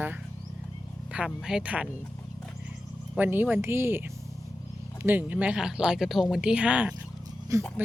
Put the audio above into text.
ทำให้ทัน วันนี้วันที่ 1ใช่ไหมคะลอยกระทงวันที่ 5